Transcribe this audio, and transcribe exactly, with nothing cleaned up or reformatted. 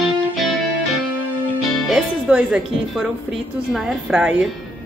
Esses dois aqui foram fritos na air fryer.